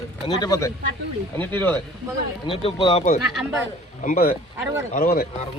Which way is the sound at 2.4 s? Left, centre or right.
Left.